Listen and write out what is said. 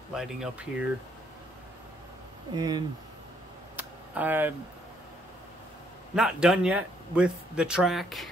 Lighting up here. And I'm not done yet with the track.